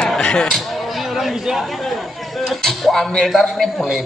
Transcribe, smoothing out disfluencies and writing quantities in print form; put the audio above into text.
Ku ambil tarus nih, pulih.